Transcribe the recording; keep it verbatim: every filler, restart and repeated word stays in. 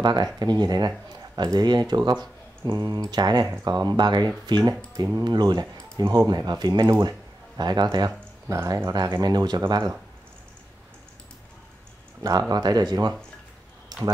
Bác này, các mình nhìn thấy này, ở dưới chỗ góc trái này có ba cái phím này, phím lùi này, phím home này và phím menu này. Đấy, các bác thấy không? Đấy, nó ra cái menu cho các bác rồi. Đó, các bác thấy được chứ đúng không? Và